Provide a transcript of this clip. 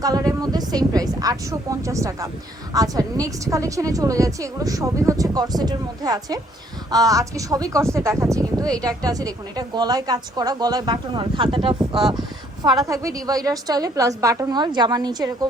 কালারের মধ্যে same price 850 টাকা। আচ্ছা, নেক্সট কালেকশনে চলে যাচ্ছি। এগুলো সবই হচ্ছে কটসেটের মধ্যে আছে। আজকে সবই কটসেট দেখাচ্ছি, কিন্তু এটা একটা আছে দেখুন, এটা গলায় কাজ করা, গলায় বাটন ওয়ার্ক, হাতাটা ফাড়া থাকবে ডিভাইডার স্টাইলে, plus button work, জামার নিচে এরকম।